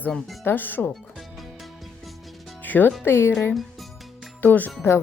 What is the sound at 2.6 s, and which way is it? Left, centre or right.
Speech, left.